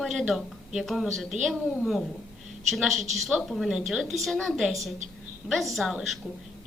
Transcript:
Рядок, в якому задаємо умову, що наше число повинно ділитися на 10 без залишку.